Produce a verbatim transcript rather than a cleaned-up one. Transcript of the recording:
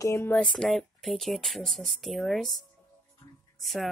Game last night, Patriots versus Steelers. So.